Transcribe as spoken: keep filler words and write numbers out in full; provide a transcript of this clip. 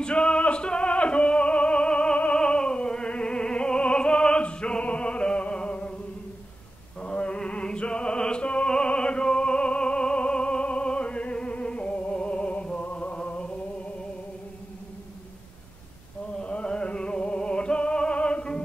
Just a going over Jordan. I'm just a going over home. I know the